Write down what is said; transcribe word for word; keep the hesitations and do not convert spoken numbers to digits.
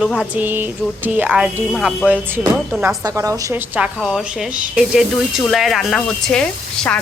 ভাজি, রুটি আর ডিম হাফ বয়েল ছিল। তো নাস্তা করাও শেষ, চা খাওয়াও শেষ। এই যে দুই চুলায় রান্না হচ্ছে শাক।